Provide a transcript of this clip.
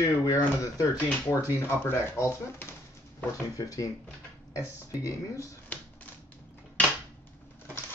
We are under the 13-14 Upper Deck Ultimate. 14-15 SP Game Used.